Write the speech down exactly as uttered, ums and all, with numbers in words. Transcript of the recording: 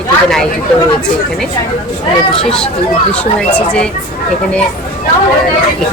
এখানে আয়োজিত হয়েছে। এখানে এখানে বিশেষ এই উদ্দেশ্য হয়েছে যে এখানে।